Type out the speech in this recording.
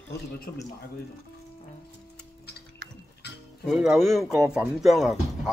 好似佢出面買嗰啲咁。佢有呢個粉漿啊。